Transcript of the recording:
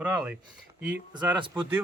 Брали. І зараз подивимося.